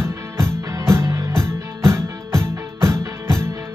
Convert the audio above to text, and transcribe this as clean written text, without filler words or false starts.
(no speech)